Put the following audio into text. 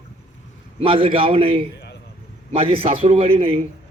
माझं गाव नाही, माझी सासूरवाडी नाही.